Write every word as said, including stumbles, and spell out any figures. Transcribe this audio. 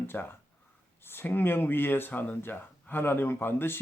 자, 생명 위에 사는 자, 하나님은 반드시.